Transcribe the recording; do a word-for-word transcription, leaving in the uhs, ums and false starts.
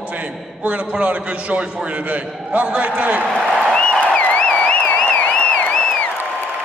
Team. We're gonna put on a good show for you today. Have a great day.